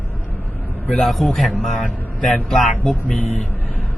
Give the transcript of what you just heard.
เวลาคู่แข่งมาแดนกลางปุ๊บมี